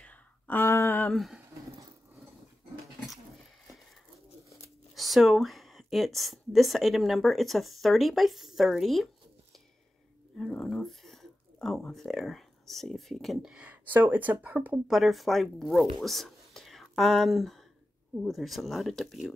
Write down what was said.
So it's this item number. It's a 30 by 30. I don't know if, oh, there. Let's see if you can. So it's a purple butterfly rose. Ooh, there's a lot of W's.